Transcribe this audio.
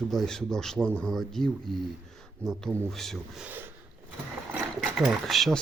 Сюди і сюди шланга одів, і на тому все. Так, зараз.